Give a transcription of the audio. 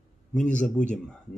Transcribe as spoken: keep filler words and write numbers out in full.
Мы не забудем.